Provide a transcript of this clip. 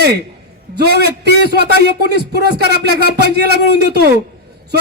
जो व्यक्ती स्वतः 19 पुरस्कार आपल्या ग्रामपंचायतीला मिळवून देतो.